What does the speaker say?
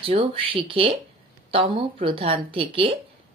যোগ শিখে তমপ্রধান থেকে।